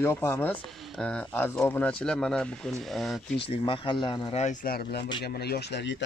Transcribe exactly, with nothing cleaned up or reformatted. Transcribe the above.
Yopamiz. Aziz obunachilar, mana bugun Tinchlik mahallani raislari bilan birga mana yoshlar.